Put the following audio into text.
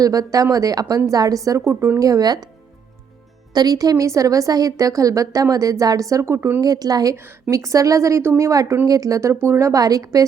खलबत्त्यामध्ये आपण जाडसर कुटून घेऊयात. तर इथे मी सर्व साहित्य खलबत्त्यामध्ये जाडसर कुटून घेतलं आहे. मिक्सरला जरी तुम्ही वाटून घेतलं तर पूर्ण बारीक पेस्ट.